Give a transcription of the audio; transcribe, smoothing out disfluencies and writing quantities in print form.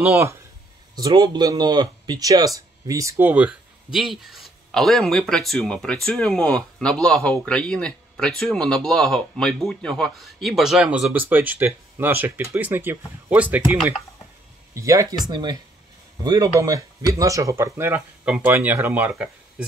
Воно зроблено під час військових дій, але ми працюємо. Працюємо на благо України, працюємо на благо майбутнього і бажаємо забезпечити наших підписників ось такими якісними виробами від нашого партнера компанії «Агромарка».